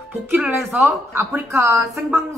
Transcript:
복귀를 해서 아프리카 생방.